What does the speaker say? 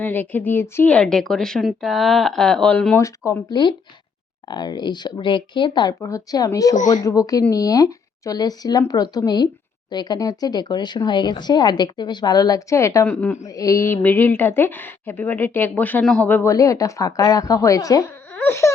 রেখে দিয়েছি। আর ডেকোরেশনটা অলমোস্ট কমপ্লিট। আর এইসব রেখে তারপর হচ্ছে আমি শুভ ধ্রুবকে নিয়ে চলে এসেছিলাম প্রথমেই। তো এখানে হচ্ছে ডেকোরেশন হয়ে গেছে আর দেখতে বেশ ভালো লাগছে। এটা এই মিডিলটাতে happy birthday take বসানো হবে বলে এটা ফাঁকা রাখা হয়েছে।